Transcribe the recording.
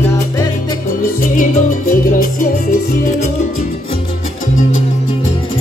Haberte conocido, doy gracias al cielo.